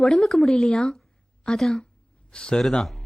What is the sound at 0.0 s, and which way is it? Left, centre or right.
Speech, centre.